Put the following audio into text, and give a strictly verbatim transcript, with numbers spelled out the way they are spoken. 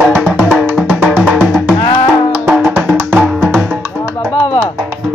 बाबा बाबा।